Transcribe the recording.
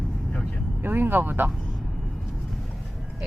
여기야? 여긴가 보다.